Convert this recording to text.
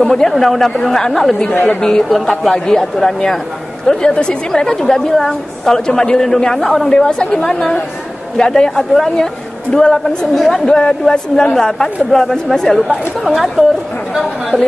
Kemudian Undang-Undang Perlindungan Anak lebih lengkap lagi aturannya. Terus di satu sisi mereka juga bilang, kalau cuma dilindungi anak, orang dewasa gimana? Nggak ada yang aturannya. 289, 2298 atau 289 saya lupa, itu mengatur.